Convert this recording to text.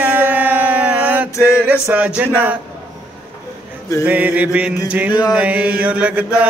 तेरे साजना, तेरे बिन दिल नहीं लगता।